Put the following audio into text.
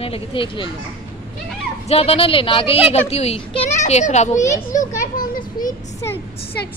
लगी थी, एक ले लेना, ज्यादा ना लेना। आगे ये गलती हुई, केक खराब हो गया। Look, I found the sweet section.